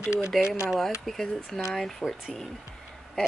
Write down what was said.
Do a day in my life because it's 9:14 at